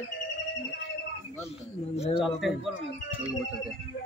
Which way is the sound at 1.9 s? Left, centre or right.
Left.